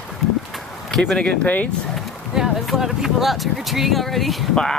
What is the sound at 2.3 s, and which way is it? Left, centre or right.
Speech, centre.